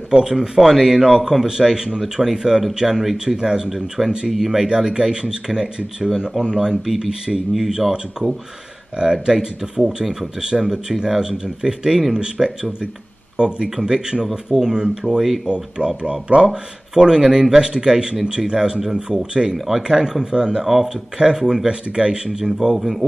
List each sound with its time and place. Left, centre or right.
0.1 s speech: centre
4.6 s speech: right
15.4 s speech: right
16.4 s speech: centre